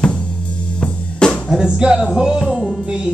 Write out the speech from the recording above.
And it's got a hold of me.